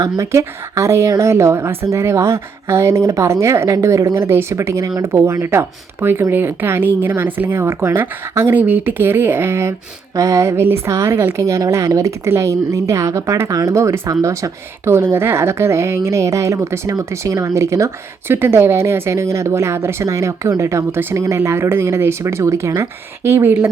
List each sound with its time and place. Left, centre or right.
0.3 s speech: right
10.2 s speech: right
14.1 s speech: right
14.8 s speech: right
16.9 s speech: right
18.3 s speech: right